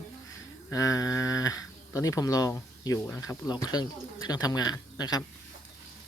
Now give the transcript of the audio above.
ตอนนี้ผมลองอยู่นะครับลองเครื่องทำงานนะครับ